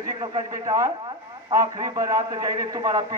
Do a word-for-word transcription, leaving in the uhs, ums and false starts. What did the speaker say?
जी का बेटा, आखिरी बारात जाई रे तुम्हारा।